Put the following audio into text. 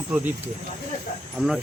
প্রদীপ দে। আপনার।